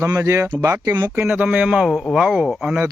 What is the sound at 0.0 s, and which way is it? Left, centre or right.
Speech, right.